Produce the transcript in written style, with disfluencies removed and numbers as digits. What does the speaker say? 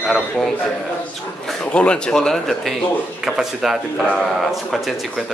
Araponga, desculpa. Rolândia. Rolândia tem capacidade para 450